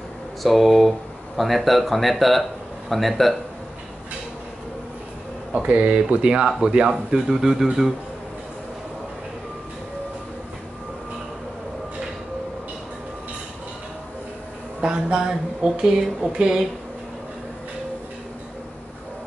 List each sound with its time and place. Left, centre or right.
0.4 s speech: centre
5.5 s speech: right
7.2 s speech: centre
14.8 s speech: centre